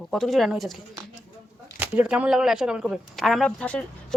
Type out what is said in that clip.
কত কিছু রান্না হয়েছে আজকে। ভিডিওটা কেমন লাগলো like share comment করবে। আর আমরা।